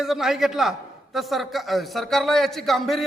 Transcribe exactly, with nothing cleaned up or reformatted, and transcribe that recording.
जर नाही घेतला तर सरकार सरकारला याची गांभीर्य.